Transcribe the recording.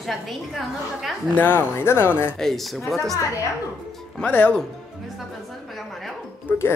Já vem de carro novo pra casa? Não, ainda não, né? É isso, eu vou lá testar. Mas amarelo? Amarelo. Mas você tá pensando em pegar amarelo? Por quê?